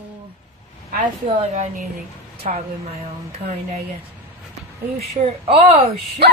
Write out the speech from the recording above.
I feel like I need to talk with my own kind, I guess. Are you sure? Oh, shit!